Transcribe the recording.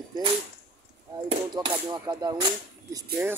Aí dou um trocadinho a cada um, dispensa.